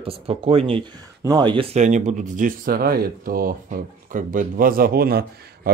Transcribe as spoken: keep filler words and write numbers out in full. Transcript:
Поспокойней. Ну а если они будут здесь в сарае, то как бы два загона.